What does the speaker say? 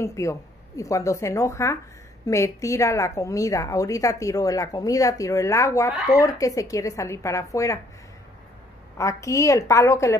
Limpio. Y cuando se enoja, me tira la comida. Ahorita tiró la comida, tiró el agua porque se quiere salir para afuera. Aquí el palo que le